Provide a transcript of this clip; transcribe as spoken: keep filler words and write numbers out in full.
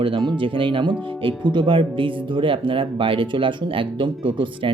নামুন, যেখানেই নামুন এই foot over bridge ধরে আপনারা বাইরে চলে আসুন, একদম টোটো স্ট্যান্ড।